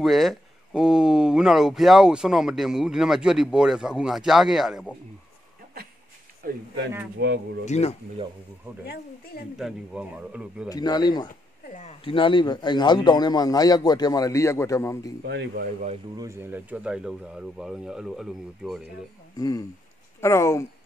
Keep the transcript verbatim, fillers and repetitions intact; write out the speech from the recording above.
ပဲဟိုခုနတော့ဖះကိုဆွမ်းတော်မတင်ဘူးဒီနေ့မှကြွက်တွေပေါ်တယ်ဆိုအခုငါကြားခဲ့ရတယ်ပေါ့။ အဲ့တန်ဒီဘွားကိုတော့မရောက်ဘူးဟုတ်တယ်။ဒီတန်ဒီဘွားမှာတော့အဲ့လိုပြောတာ ဒီနာလေးမှာ ဟုတ်လား ဒီနာလေးပဲအဲငါးစုတောင်ထဲမှာငါးရက်ကွက်ထဲမှာလည်းလေးရက်ကွက်ထဲမှာမသိဘူး ပန်းတွေပါပါလူလို့ရှိရင်လည်းကြွက်တိုက်လောက်တာတို့ဘာလို့ညာအဲ့လိုအဲ့လိုမျိုးပြောတယ်တဲ့ อืมအဲ့တော့။